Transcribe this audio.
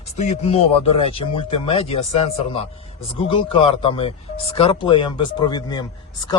Стоїть нова, до речі, мультимедіа сенсорна з Google картами, з CarPlay безпровідним, з